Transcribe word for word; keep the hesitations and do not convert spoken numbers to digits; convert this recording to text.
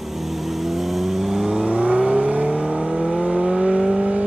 (no speech)